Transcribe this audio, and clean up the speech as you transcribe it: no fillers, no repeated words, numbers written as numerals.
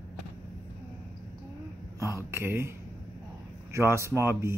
Okay. Draw a small bee.